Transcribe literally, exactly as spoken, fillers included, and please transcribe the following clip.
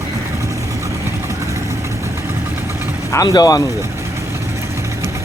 આમ જવાનું છે.